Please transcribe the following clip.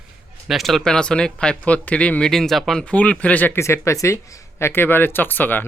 National Panasonic 543 made in Japan, full fresh একটি set পাইছি, একেবারে চকচকা।